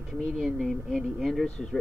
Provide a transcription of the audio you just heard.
Comedian named Andy Andrist, who's written